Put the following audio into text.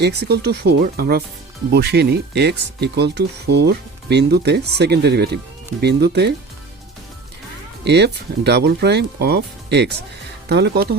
X equal to 4 আমরা বসিয়ে নিই। X equal to 4 বিন্দুতে সেকেন্ড ডেরিভেটিভ, বিন্দুতে f double prime of x, তাহলে কত?